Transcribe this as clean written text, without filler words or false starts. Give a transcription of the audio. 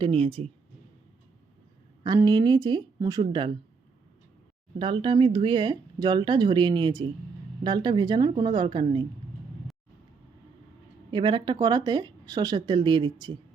নিয়েছি। আর নিয়ে নিয়েছি মুসুর ডাল। ডালটা আমি ধুয়ে জলটা ঝরিয়ে নিয়েছি। ডালটা ভেজানোর কোনো দরকার নেই। এবার একটা কড়াতে সর্ষের তেল দিয়ে দিচ্ছি।